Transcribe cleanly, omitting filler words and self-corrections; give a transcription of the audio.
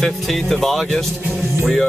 15th of August. We are